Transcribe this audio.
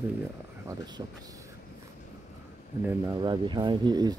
The other shops. And then right behind here is